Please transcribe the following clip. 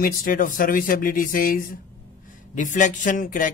Limit state of serviceability says deflection, crack.